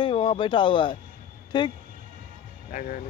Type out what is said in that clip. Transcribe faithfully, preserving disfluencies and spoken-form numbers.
वहाँ बैठा हुआ है, ठीक।